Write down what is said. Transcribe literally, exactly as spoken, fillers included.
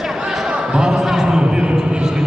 Балл Краснову, первый технический.